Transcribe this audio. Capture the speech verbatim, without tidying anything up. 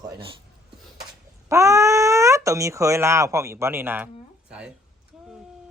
ข่อยนะ ป้าดตัวมีเคยลาวพร้อมอีกบ่นี่นะ ใส่